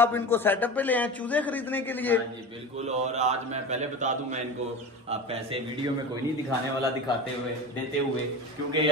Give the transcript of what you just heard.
आप इनको सेटअप पे ले आए चूजे खरीदने के लिए? हाँ जी बिल्कुल। और आज मैं पहले बता दूं, मैं इनको पैसे वीडियो में कोई नहीं दिखाने वाला, दिखाते हुए देते हुए, क्योंकि।